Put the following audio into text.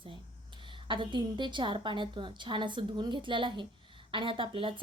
आहे. आता 3 ते 4 पाण्यातून छान असं धुवून घेतलेलं आहे आणि आता आपल्याला.